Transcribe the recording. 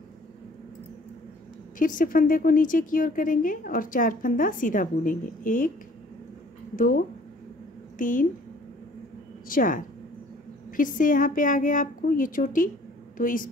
फिर से फंदे को नीचे की ओर करेंगे और 4 फंदा सीधा बुनेंगे। 1 2 3 4। फिर से यहाँ पे आ गया आपको ये चोटी, तो इस